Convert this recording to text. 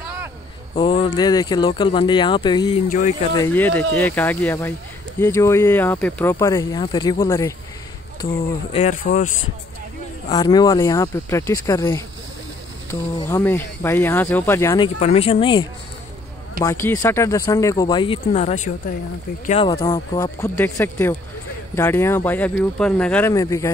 और ये देखिए लोकल बंदे यहाँ पे ही इंजॉय कर रहे हैं। ये देखिए एक आ गया भाई, ये जो ये यहाँ पे प्रॉपर है, यहाँ पे रेगुलर है, तो air force army वाले यहाँ पे प्रैक्टिस कर रहे हैं। तो हमें भाई यहाँ से ऊपर जाने की परमिशन नहीं है। बाकी सैटरडे संडे को भाई इतना रश होता है यहाँ पे, क्या बताऊँ आपको, आप खुद देख सकते हो गाड़ियाँ भाई। अभी ऊपर नगारे में भी गए।